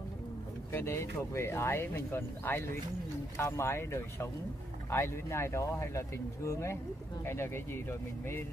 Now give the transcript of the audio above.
Cái đấy thuộc về ái, mình còn ái luyến tham ái đời sống, ái luyến ai đó hay là tình thương ấy, hay là cái gì rồi mình mới.